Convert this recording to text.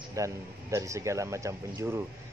dan dari segala macam penjuru.